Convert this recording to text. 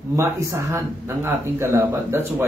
Maisahan ng ating kalaban. That's why